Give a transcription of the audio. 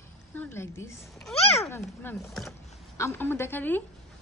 Not like this. Ma'am, ma'am. Amma দেখা দি।